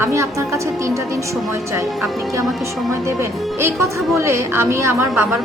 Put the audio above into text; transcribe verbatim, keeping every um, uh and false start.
আমি আপনার কাছে তিনটা দিন সময় চাই, আপনি কি আমাকে সময় দেবেন? এই কথা বলে আমি আমার বাবার।